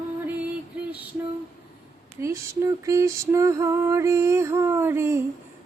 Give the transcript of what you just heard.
Hare Krishna Krishna Krishna Hare Hare.